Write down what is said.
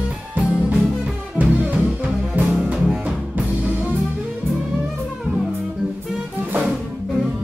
(no speech)